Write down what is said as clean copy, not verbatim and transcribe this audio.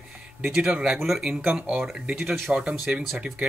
Digital regular income और digital short term saving certificate.